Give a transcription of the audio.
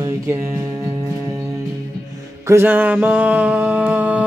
again. 'Cause I'm